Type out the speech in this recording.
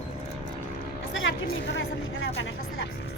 สำหรับคลิปนี้ก็ไว้ส่ำนี้ก็แล้วกันนะคะ สำหรับ